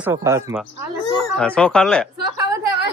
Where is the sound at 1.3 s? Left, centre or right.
Centre.